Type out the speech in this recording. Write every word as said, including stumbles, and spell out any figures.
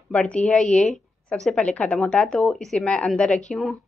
बढ़ती है, ये सबसे पहले ख़त्म होता है, तो इसे मैं अंदर रखी हूँ।